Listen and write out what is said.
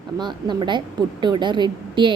അപ്പോൾ നമ്മുടെ പുട്ട് ഇവിടെ റെഡി.